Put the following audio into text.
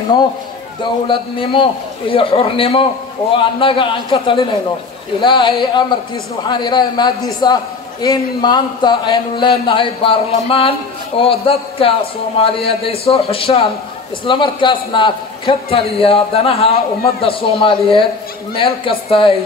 Dowladnimo iyo xurnimo oo annaga aan ka talinayno. Ilaahay amarkiisna, waxaan Ilaahay mahadiis ah in maanta aynu leenahay baarlamaan oo dadka Soomaaliyeed ay soo xushaan, islamarkaasna ka taliya danaha ummadda Soomaaliyeed meel kasta ay.